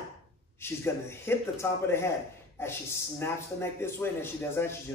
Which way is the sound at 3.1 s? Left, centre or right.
Centre.